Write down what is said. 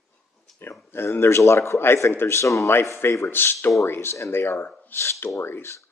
You know, and there's a lot of, I think there's some of my favorite stories, and they are stories.